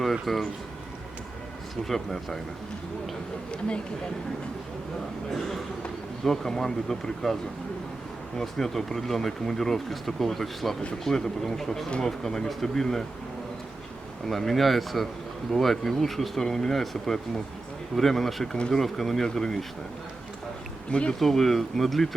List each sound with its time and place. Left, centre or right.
0.0 s speech: centre
1.7 s speech: centre
5.3 s speech: centre
8.4 s speech: centre
11.9 s speech: left
12.2 s speech: centre
14.3 s speech: centre
21.1 s speech: centre